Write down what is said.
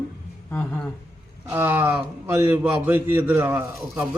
మరి మా అబ్బాయికి ఇద్దరు, ఒక అబ్బాయి.